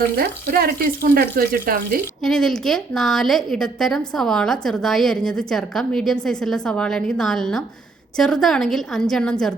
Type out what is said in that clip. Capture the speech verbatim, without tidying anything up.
ഒരു അര ടീസ്പൂണിന്റെ അടുത്ത് വെച്ചിട്ടാൽ മതി. ഇനി ഇതിലേക്ക് നാല് ഇടത്തരം സവാള ചെറുതായി അരിഞ്ഞത് ചേർക്കാം. മീഡിയം സൈസുള്ള സവാള ആണെങ്കിൽ നാലെണ്ണം, ചെറുതാണെങ്കിൽ അഞ്ചെണ്ണം ചേർത്ത്.